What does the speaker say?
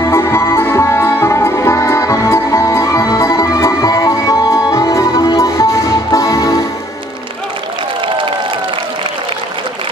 (no speech)